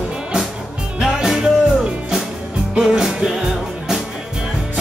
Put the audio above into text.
Light it up, burn it down.